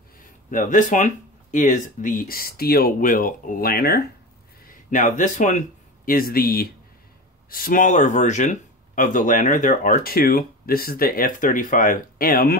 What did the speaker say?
Now this one is the Steel Will Lanner. Now this one is the smaller version of the Lanner. There are two. This is the F-35M.